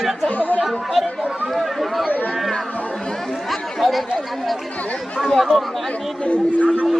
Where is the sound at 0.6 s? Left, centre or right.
Centre.